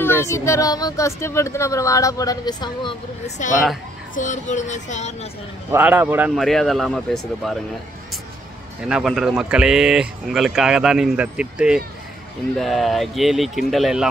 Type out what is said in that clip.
வாங்கி தராம கஷ்டப்படுத்தின அப்புறம் வாடா போடான்னு பேசாம அப்புறம் சார் சோறு போடுங்க சார் நான் சொல்லுவேன். வாடா போடான்னு மரியாதை இல்லாமல் பேசுது பாருங்க. என்ன பண்ணுறது மக்களே, உங்களுக்காக தான் இந்த திட்டு, இந்த கேலி கிண்டல் எல்லாம்.